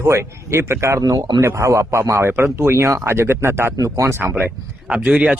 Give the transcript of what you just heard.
હોય એ પ્રકારનો અમને ભાવ આપવામાં આવે, પરંતુ અહીંયા આ જગતના તાતનું કોણ સાંભળે? આપ જોઈ રહ્યા.